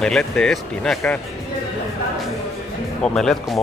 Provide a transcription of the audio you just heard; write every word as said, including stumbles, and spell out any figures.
Omelette de espinaca. Omelette como